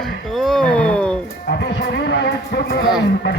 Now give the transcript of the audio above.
โอ้ พี่ชูนิ้วหน่อยยกมือหน่อย